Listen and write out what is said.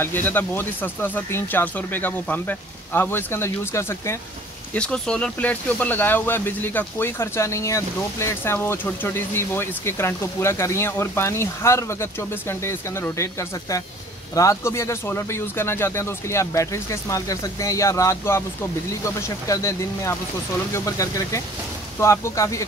किया जाता है। बहुत ही सस्ता सा 300-400 रुपये का वो पंप है, आप वो इसके अंदर यूज़ कर सकते हैं। इसको सोलर प्लेट्स के ऊपर लगाया हुआ है, बिजली का कोई खर्चा नहीं है। दो प्लेट्स हैं वो छोटी छोटी सी, वो इसके करंट को पूरा कर रही हैं और पानी हर वक्त 24 घंटे इसके अंदर रोटेट कर सकता है। रात को भी अगर सोलर पे यूज़ करना चाहते हैं तो उसके लिए आप बैटरीज का इस्तेमाल कर सकते हैं, या रात को आप उसको बिजली के ऊपर शिफ्ट कर दें, दिन में आप उसको सोलर के ऊपर करके रखें तो आपको काफ़ी।